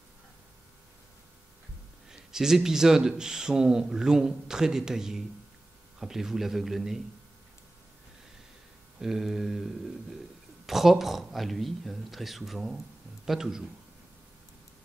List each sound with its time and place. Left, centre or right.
2.0 s speech: centre
9.0 s speech: centre